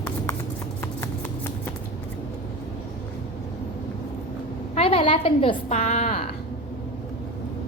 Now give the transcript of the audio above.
ไพ่ใบแรกเป็น The Star.